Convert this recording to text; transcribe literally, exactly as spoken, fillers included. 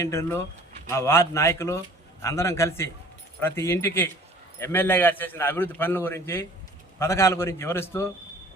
వాలంటీర్లు, మా వార్డు నాయకులు అందరం కలిసి ప్రతి ఇంటికి ఎమ్మెల్యే గారు చేసిన అభివృద్ధి పనుల గురించి, పథకాల గురించి వివరిస్తూ.